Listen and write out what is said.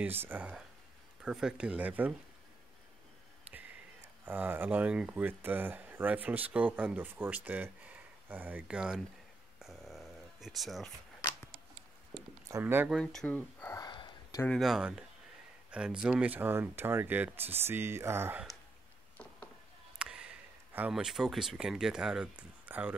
Is perfectly level, along with the riflescope and of course the gun itself. I'm now going to turn it on and zoom it on target to see how much focus we can get out of